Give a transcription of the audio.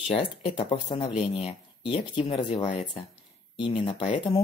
Часть этапов становления и активно развивается. Именно поэтому.